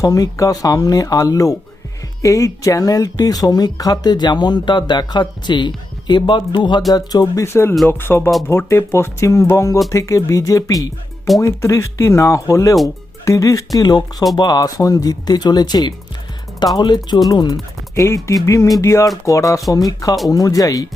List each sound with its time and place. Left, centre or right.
0.0 s speech: left
6.9 s speech: left
7.4 s speech: left
7.9 s music: left
8.4 s speech: left
17.9 s speech: left